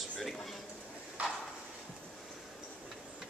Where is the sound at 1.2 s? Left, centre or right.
Right.